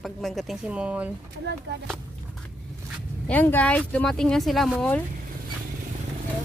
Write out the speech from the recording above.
Pag magdating si Mall. Yan guys, dumating na sila Mall.